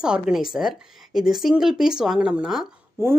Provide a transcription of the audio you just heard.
Organiser. இது single piece வாங்கினோம்னா.